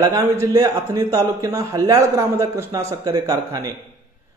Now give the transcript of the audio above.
ಬೆಳಗಾವಿ ಜಿಲ್ಲೆ ಅಥಣಿ ತಾಲೂಕಿನ ಹಲ್ಯಾಳ್ ಗ್ರಾಮದ ಕೃಷ್ಣಾ ಸಕ್ಕರೆ ಕಾರ್ಖಾನೆ.